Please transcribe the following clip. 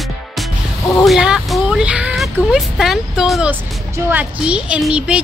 Hola, hola, ¿cómo están todos? Yo aquí en mi